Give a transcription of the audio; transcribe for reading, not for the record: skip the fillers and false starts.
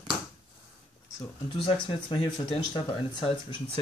So, und du sagst mir jetzt mal hier für den Stapel eine Zahl zwischen 10